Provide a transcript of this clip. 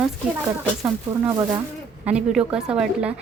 न स्किप करता संपूर्ण बघा आणि व्हिडिओ कसा वाटला.